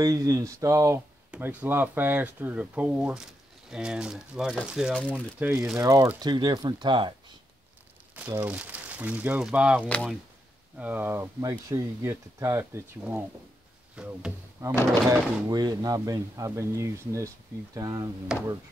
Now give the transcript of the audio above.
Easy to install, makes it a lot faster to pour, and like I said, I wanted to tell you there are two different types. So when you go buy one, make sure you get the type that you want. So I'm real happy with it, and I've been using this a few times and it works.